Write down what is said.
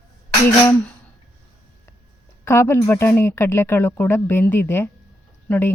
ಈಗ ಕಾಬಲ್ ಬಟಾಣಿ ಕಡಲೆಕಾಳು ಕೂಡ ಬೆಂದಿದೆ ನೋಡಿ.